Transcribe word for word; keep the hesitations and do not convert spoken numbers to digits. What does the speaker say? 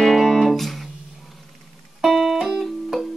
(no speech)